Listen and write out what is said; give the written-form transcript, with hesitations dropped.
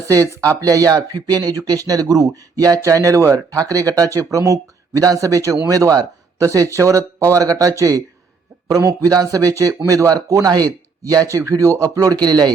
तसेच आपल्या या VPN educational गुरु या चॅनलवर ठाकरे गटाचे प्रमुख विधानसभेचे उमेदवार तसेच शरद पवार गटाचे प्रमुख विधानसभेचे उमेदवार कोण आहेत याचे व्हिडिओ अपलोड केलेले आहे.